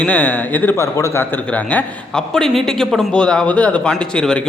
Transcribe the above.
எதிர்பார்ப்போடு காத்திருக்கிறாங்க. அப்படி நீட்டிக்கப்படும் போதாவது அது பாண்டிச்சேரி வரைக்கும்.